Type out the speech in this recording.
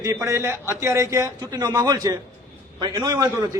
પણ એટલે અત્યારે કે ચૂંટણીનો માહોલ છે, પણ એનોય વાંધો નથી.